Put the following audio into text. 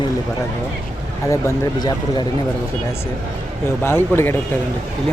ಇಲ್ಲಿ ಬರೋದು. ಅದೇ ಬಂದರೆ ಬಿಜಾಪುರ ಗಾಡಿನೇ ಬರಬೇಕು ಜಾಸ್ತಿ. ಇವಾಗ ಬಾಗಲಕೋಟೆ ಗಾಡಿ ಹೋಗ್ತಾ ಇದೆ ನೋಡಿ ಇಲ್ಲಿ.